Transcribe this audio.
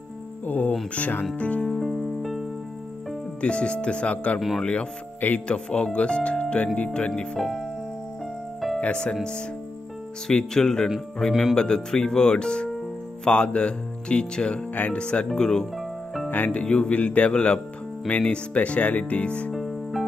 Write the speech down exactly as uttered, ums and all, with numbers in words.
Om Shanti. This is the Sakar Murli of eighth of August twenty twenty-four. Essence. Sweet children, remember the three words, Father, Teacher and Sadguru, and you will develop many specialities.